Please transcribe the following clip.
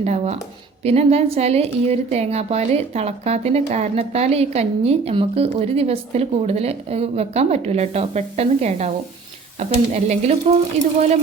ഉണ്ടാവുക. പിന്നെ എന്താണെന്ന് വെച്ചാൽ ഈ ഒരു തേങ്ങാപ്പാൽ തിളക്കാത്തതിന്റെ കാരണത്താൽ ഈ കഞ്ഞി നമുക്ക് ഒരു ദിവസത്തിൽ കൂടുതൽ വെക്കാൻ പറ്റില്ല കേട്ടോ, പെട്ടെന്ന് കേടാവും. അപ്പം അല്ലെങ്കിലും ഇപ്പോൾ ഇതുപോലെ.